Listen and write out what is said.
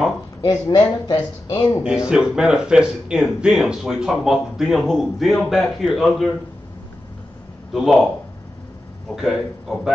Is manifest in them. It said it was manifested in them. So he talking about them who? Them back here under the law. Okay? Or back.